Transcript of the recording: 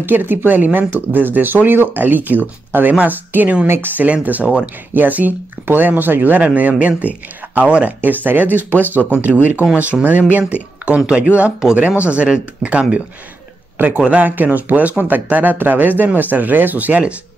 Cualquier tipo de alimento, desde sólido a líquido. Además, tiene un excelente sabor y así podemos ayudar al medio ambiente. Ahora, ¿estarías dispuesto a contribuir con nuestro medio ambiente? Con tu ayuda podremos hacer el cambio. Recordá que nos puedes contactar a través de nuestras redes sociales.